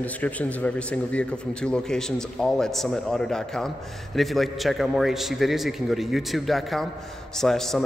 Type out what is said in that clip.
Descriptions of every single vehicle from two locations, all at summitauto.com. And if you'd like to check out more HD videos, you can go to youtube.com/summitauto.